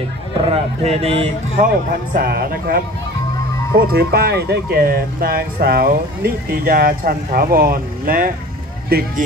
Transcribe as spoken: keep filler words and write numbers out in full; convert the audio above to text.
ประเพณีเข้าพรรษานะครับ ผู้ถือป้ายได้แก่นางสาวนิติยาชันถาวรและเด็กหญิง